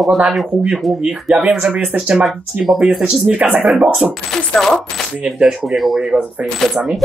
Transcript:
Pokonaniu Huggy Hugich. Ja wiem, że wy jesteście magiczni, bo wy jesteście z Milka Secret Boxu. Co się stało? Czy ty nie widziałeś Hugiego Hugiego za twoimi plecami?